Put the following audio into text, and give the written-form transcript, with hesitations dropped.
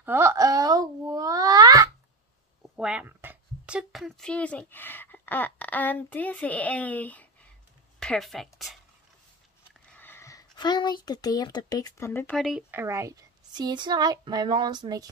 Uh-oh, what? Wamp. Too confusing. I'm dizzy. Perfect. Finally, the day of the big slumber party arrived. See you tonight. My mom's making